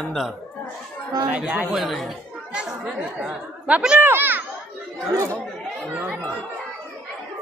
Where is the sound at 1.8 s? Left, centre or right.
Centre.